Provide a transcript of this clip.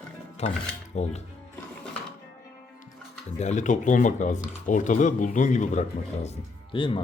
Tamam, oldu. Derli toplu olmak lazım. Ortalığı bulduğun gibi bırakmak lazım. Değil mi?